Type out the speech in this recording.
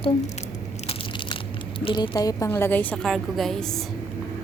Bili tayo pang lagay sa cargo, guys.